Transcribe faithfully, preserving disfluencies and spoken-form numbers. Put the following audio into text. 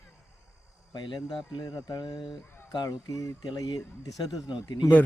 पहिल्यांदा आपले रताळ काळोखी त्याला ये दिसतच नव्हती आणि बर.